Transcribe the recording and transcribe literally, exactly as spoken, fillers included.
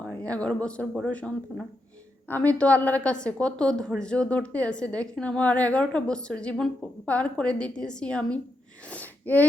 এগারো বছর বড় যন্ত্রণা। আমি তো আল্লাহর কাছে কত ধৈর্য ধরতে আছে, দেখেন আমার এগারোটা বছর জীবন পার করে দিতেছি আমি। এই।